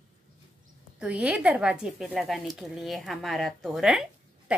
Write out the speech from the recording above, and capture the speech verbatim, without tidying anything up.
तो ये दरवाजे पे लगाने के लिए हमारा तोरण।